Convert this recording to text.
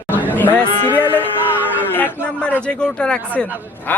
ভাইয়া সিরিয়ালের 1 নাম্বারে যে গরুটা রাখছেন,